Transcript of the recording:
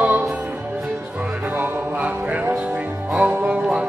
In spite of all, I fell asleep, although I